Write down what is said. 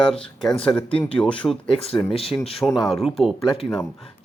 ক্যান্সারের 3টি ওষুধ, এক্স-রে মেশিন, সোনা, রূপো, প্ল্যাটিনাম।